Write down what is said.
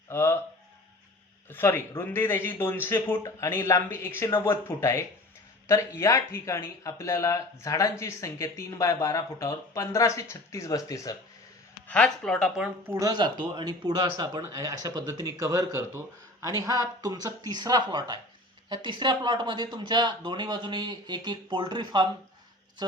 Sorry, रुंदी त्याची 200 फूट आणि लांबी 190 फूट आहे. तर या ठिकाणी आपल्याला झाडांची संख्या 3 बाय 12 फुटावर 1536 बसते सर. हाच प्लॉट आपण पुढं जातो आणि पुढं असं आपण अशा पद्धतीने कव्हर करतो आणि हा तुमचा तिसरा प्लॉट आहे. या तिसऱ्या प्लॉटमध्ये तुमच्या दोन्ही बाजूनी एक एक पोल्ट्री फार्मचं.